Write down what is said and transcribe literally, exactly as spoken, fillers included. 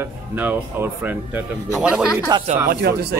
Now our friend Tatum will. And what about you, Tatum? What do you have to say?